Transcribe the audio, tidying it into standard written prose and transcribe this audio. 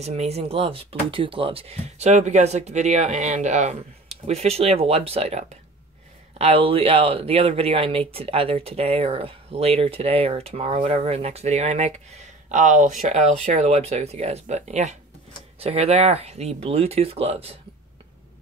Amazing gloves, Bluetooth gloves. So I hope you guys liked the video, and we officially have a website up. The other video I make either today or later today or tomorrow, whatever, the next video I make, I'll share the website with you guys. But yeah, so here they are, the Bluetooth gloves.